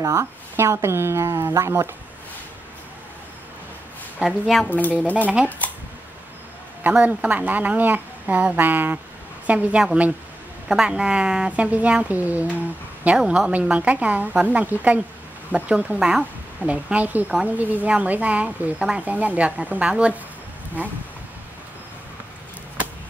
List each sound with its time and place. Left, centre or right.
0.0 s speech: right
4.2 s a woman's voice: centre
4.6 s speech: left
5.1 s a woman's voice: centre
6.9 s a woman's voice: centre
10.7 s a woman's voice: centre
13.2 s a woman's voice: centre
13.5 s a woman's voice: centre